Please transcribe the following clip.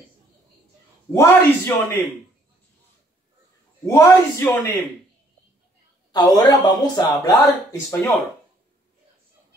What is your name? What is your name? Ahora vamos a hablar español.